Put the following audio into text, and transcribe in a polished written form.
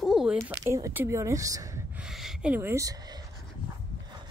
Cool, if to be honest. Anyways.